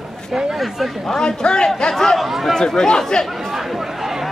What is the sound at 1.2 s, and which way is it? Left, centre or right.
Speech, left.